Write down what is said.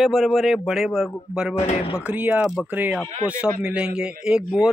बड़े बड़े बड़े बकरियां बकरे आपको सब मिलेंगे। एक बहुत।